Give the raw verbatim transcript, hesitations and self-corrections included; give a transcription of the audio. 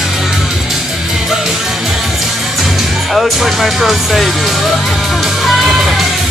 That looks like my first baby.